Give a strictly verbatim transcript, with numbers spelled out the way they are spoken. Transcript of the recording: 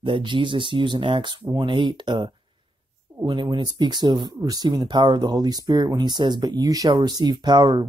that Jesus used in Acts one eight, uh, when it, when it speaks of receiving the power of the Holy Spirit, when he says, "But you shall receive power